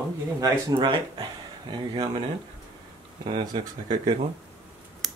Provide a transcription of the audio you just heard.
Okay, nice and right. There you're coming in. This looks like a good one.